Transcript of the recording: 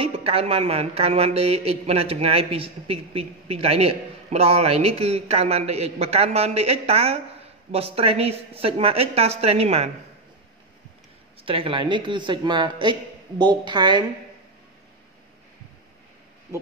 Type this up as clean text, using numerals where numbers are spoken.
នេះបង្កើនបានប៉ុន្មានកើនបាន dx បានចម្ងាយពីកន្លែងនេះមកដល់កន្លែងនេះគឺកើនបាន dx។ បើកើនបាន dx តើបើ stress នេះ sigma x តើ stress នេះប៉ុន្មាន? Stress កន្លែងនេះគឺ sigma x បូកថែម។